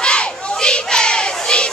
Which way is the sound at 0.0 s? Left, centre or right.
Left.